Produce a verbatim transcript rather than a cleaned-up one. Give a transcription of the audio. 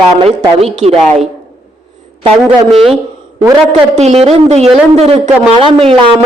தவிக்கிறாய். தங்கமே, உறக்கத்திலிருந்து எழுந்திருக்க மனமில்லாமல்.